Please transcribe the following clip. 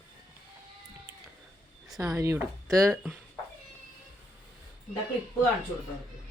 സാരി ഉടുത്ത്. ക്ലിപ്പ് കാണിച്ചു കൊടുത്തു.